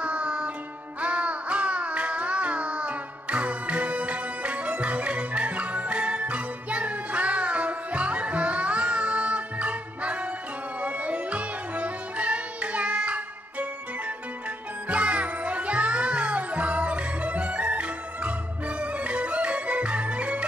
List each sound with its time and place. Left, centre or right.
0.0 s music: right